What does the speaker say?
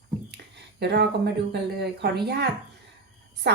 เดี๋ยวเราก็มาดูกันเลย ขออนุญาต